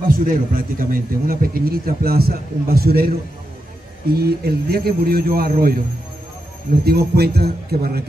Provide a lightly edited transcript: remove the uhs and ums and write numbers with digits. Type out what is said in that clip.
Basurero prácticamente, una pequeñita plaza, un basurero. Y el día que murió Joe Arroyo, nos dimos cuenta que Barranquilla